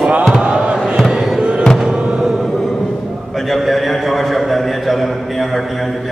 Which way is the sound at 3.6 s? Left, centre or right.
Centre.